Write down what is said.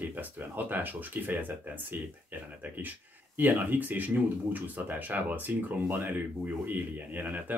Elképesztően hatásos, kifejezetten szép jelenetek is. Ilyen a Hicks és Newt búcsúztatásával szinkronban előbújó Alien jelenete,